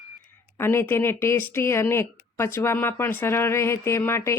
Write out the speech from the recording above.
અને તેને ટેસ્ટી અને પચવામાં પણ સરળ રહે તે માટે.